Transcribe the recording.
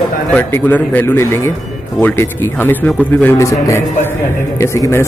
Particular value ले लेंगे voltage की। हम इसमें कुछ भी वैल्यू ले सकते हैं, जैसे कि मैंने।